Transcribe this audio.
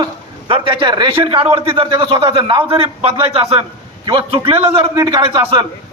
जर त्याच्या रेशन कार्डवरती जर त्याचं स्वतःचं नाव जरी बदलायचं असेल किंवा चुकलेलं जर नीट करायचं असेल.